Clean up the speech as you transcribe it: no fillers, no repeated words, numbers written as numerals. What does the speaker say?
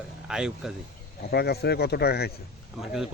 আয়ুব কাজী। আপনার কাছ থেকে কত টাকা খাইছে? আমার কাছে।